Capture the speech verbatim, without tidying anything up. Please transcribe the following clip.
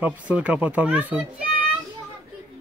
Kapısını kapatamıyorsun.